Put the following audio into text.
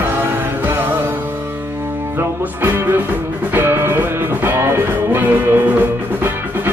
The most beautiful girl in Hollywood.